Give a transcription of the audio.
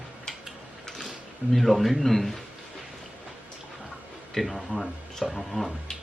มันมีลมนิดนึง กินฮ้อนๆ สดฮ้อนๆ